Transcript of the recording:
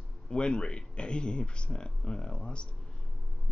Win rate, 88%. Oh, I lost.